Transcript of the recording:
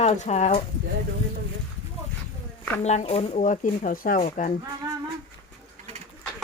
ข้าวเช้า กำลังโอนอัวกินข้าวเช้ากัน มามามา